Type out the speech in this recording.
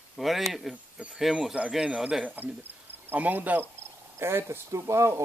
Very famous again, I mean, among the eight stupa.